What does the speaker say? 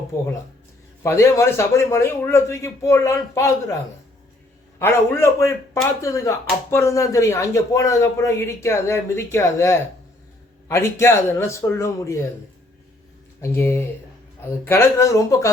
போகலாம். இப்போ அதே மாதிரி சபரிமலையும் உள்ளே தூக்கி போடலான்னு பார்க்குறாங்க. ஆனால் உள்ளே போய் பார்த்ததுக்கு அப்புறம் தான் தெரியும். அங்கே போனதுக்கப்புறம் இடிக்காத, மிதிக்காத, அடிக்காதெல்லாம் சொல்ல முடியாது. அங்கே அது கிடக்கிறது ரொம்ப.